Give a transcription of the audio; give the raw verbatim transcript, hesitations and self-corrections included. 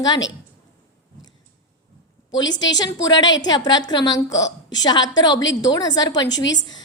अनुषंगाने police station Purada येथे अपराध क्रमांक शहात्तर ऑब्लिक दोन हजार पंचवीस.